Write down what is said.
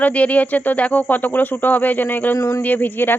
দেরি হচ্ছে। তো দেখো কতগুলো শুটো হবে, এই জন্য এগুলো নুন দিয়ে ভিজিয়ে রাখ।